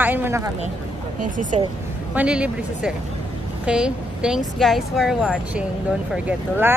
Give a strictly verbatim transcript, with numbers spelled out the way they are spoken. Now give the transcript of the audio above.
Kain muna kami. Yan si Sir. Manlilibre si Sir. Okay? Thanks guys for watching. Don't forget to like.